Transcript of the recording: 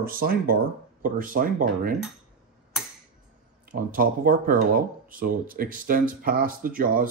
Our sine bar, put our sine bar in on top of our parallel, so it extends past the jaws.